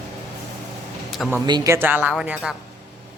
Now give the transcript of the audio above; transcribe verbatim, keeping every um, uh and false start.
આ મમ્મી કે ચા લાવો ને તાર.